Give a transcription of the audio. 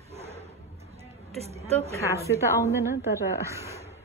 त्यस्तो खासै त आउँदैन तर।